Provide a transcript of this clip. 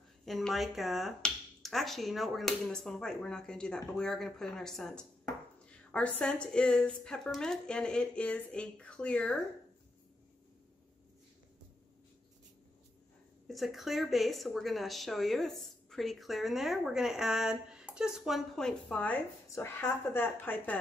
In mica. Actually, you know what? We're gonna leave this one white. We're not gonna do that, but we are gonna put in our scent. Our scent is peppermint, and it is a clear, it's a clear base, so we're gonna show you. It's pretty clear in there. We're gonna add just 1.5, so half of that pipette.